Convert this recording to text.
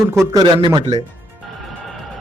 खोतकर यांनी म्हटले.